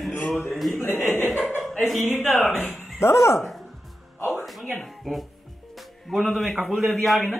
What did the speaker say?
ඕ දෙයියනේ. ඒ සීනිත් දානවනේ. දානවා. ඔව් මං කියන්නේ. බොන්නද මේ කකුල් දෙක තියාගෙන.